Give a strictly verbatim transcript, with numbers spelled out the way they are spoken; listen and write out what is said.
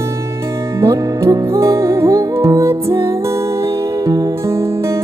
หมดทุกห้องหัวใจ